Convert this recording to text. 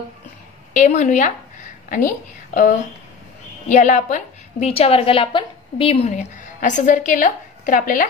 ए म्हणूया आणि याला आपण बीच्या वर्गाला आपण बी म्हणूया. असं जर केलं तर आपल्याला.